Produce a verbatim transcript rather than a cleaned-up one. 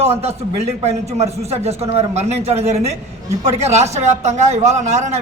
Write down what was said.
అంతస్తు బిల్డింగ్ పై నుంచి మరి సూసైడ్ చేసుకుని వారు మరణించడం జరిగింది. ఇప్పటికే రాష్ట్ర వ్యాప్తంగా ఇవాళ నారాయణ.